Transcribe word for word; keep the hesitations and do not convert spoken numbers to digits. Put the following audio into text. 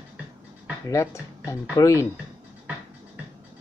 Red and green.